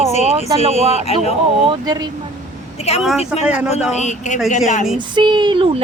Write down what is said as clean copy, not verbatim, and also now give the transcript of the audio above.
Oo, dalawa. Ano, Oo, diri man. Di kay amo gid man sa kay ano daw, ako no, eh, kay kay Jenny. Si Lula.